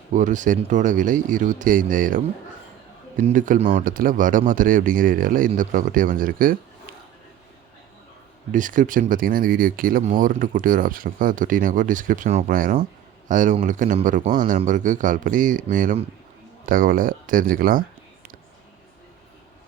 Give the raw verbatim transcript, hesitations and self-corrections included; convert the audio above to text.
ஒரு சென்ட்டோட விலை இருபத்தி ஐந்தாயிரம். திண்டுக்கல் மாவட்டத்தில் வடமதுரை அப்படிங்கிற ஏரியாவில் இந்த ப்ராப்பர்ட்டி அமைஞ்சிருக்கு. டிஸ்கிரிப்ஷன் பார்த்தீங்கன்னா இந்த வீடியோ கீழே மோர்ன்ட்டு குட்டி ஒரு ஆப்ஷன் இருக்கும். அதை தொட்டினா கூட டிஸ்கிரிப்ஷன் ஓப்பன் ஆயிரும். அதில் உங்களுக்கு நம்பர் இருக்கும். அந்த நம்பருக்கு கால் பண்ணி மேலும் தகவலை தெரிஞ்சுக்கலாம்.